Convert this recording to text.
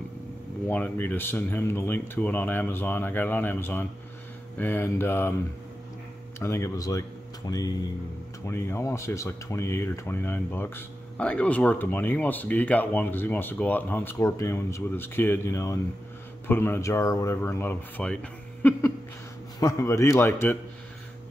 Wanted me to send him the link to it on Amazon. I got it on Amazon, and I think it was like 20, I want to say it's like 28 or 29 bucks. I think it was worth the money. He got one because he wants to go out and hunt scorpions with his kid, and put them in a jar or whatever and let them fight. But he liked it.